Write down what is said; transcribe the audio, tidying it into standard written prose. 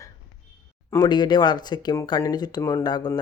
മുടിയുടെ വളർച്ചയ്ക്കും കണ്ണിന് ചുറ്റുമുണ്ടാകുന്ന.